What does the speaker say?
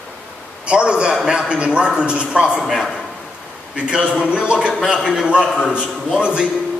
Part of that mapping and records is profit mapping. Because when we look at mapping and records, one of the